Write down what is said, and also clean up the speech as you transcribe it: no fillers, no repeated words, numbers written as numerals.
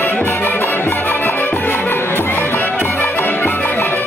(no speech)